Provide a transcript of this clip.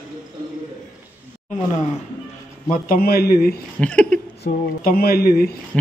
మా తమ్మ ఇల్లు ఇది. సో తమ్మ ఇల్లు ఇది.